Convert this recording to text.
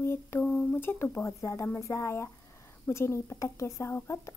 तो मुझे तो बहुत ज़्यादा मज़ा आया। मुझे नहीं पता कैसा होगा, तो।